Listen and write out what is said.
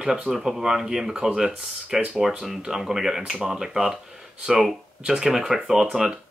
Clips of the Republic of Ireland game because it's Sky Sports and I'm going to get instabanned like that. So just give my quick thoughts on it.